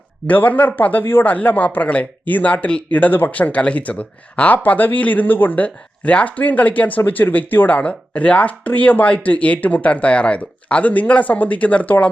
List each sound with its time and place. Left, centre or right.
0.3 s speech: left
1.2 s speech: left
3.1 s speech: left
3.3 s speech: left
7.8 s speech: left